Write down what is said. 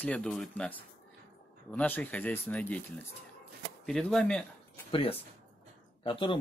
Следует нас в нашей хозяйственной деятельности. Перед вами пресс, которым